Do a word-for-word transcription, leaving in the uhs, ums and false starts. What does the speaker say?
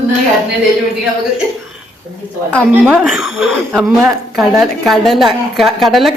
നമുക്ക് അമ്മ അമ്മ കടല കടല ക- കടല.